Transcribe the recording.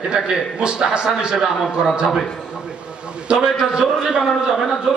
এটাকে মুস্তাহাসান হিসেবে আমল করা যাবে, তবে এটা জরুরি বানানো যাবে না।